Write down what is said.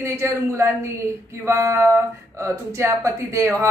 Teenager मुलांनी किंवा तुमच्या पतिदेव हा.